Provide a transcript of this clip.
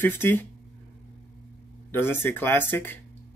50. Doesn't say classic.